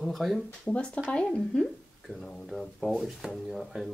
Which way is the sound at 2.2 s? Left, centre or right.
Centre.